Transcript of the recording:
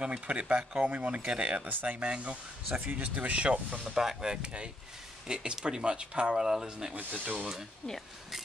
When we put it back on, we want to get it at the same angle. So if you just do a shot from the back there, Kate, it's pretty much parallel, isn't it, with the door there? Yeah.